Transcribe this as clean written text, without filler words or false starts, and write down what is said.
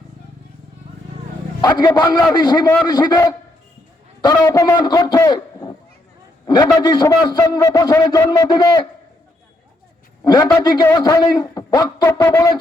আজকে বাংলা ঋষি মহর্ষিদের তারা অপমান করছে। নেতাজি সুভাষচন্দ্র বোসের জন্মদিনে নেতাজিকে অশালীন বক্তব্য বলেছে।